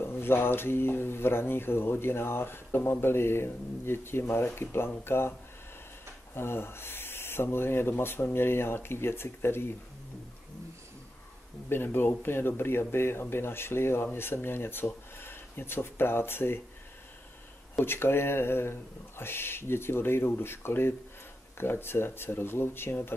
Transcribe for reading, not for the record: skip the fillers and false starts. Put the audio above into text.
Září v ranních hodinách. Doma byly děti Marek i Blanka. Samozřejmě doma jsme měli nějaké věci, které by nebylo úplně dobré, aby našli. Hlavně jsem měl něco v práci. Počkali, až děti odejdou do školy, ať se rozloučíme. Tak.